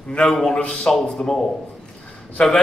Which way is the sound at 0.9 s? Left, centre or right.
Left.